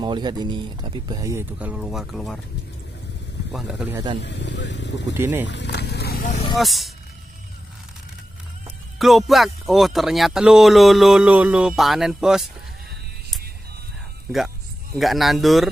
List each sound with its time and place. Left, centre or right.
0.0 s speech: centre
3.5 s speech: centre
4.2 s speech: left
5.1 s speech: centre
5.5 s vehicle: left
6.6 s speech: centre
8.9 s speech: centre
15.0 s speech: centre